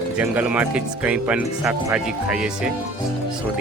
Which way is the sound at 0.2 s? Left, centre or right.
Centre.